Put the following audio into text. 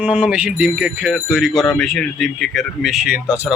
অন্যান্য মেশিন, ডিম কেক তৈরি করার মেশিন, ডিম কেকের মেশিন, তাছাড়া।